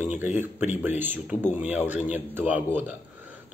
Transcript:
Никаких прибылей с YouTube у меня уже нет 2 года.